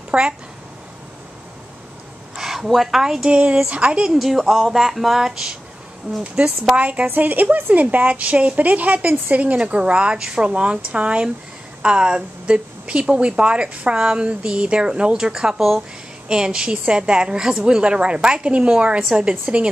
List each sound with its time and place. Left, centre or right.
0.1 s a woman's voice: right
2.3 s speech: centre
3.3 s a woman's voice: right
4.1 s a sound: centre
6.2 s a woman's voice: right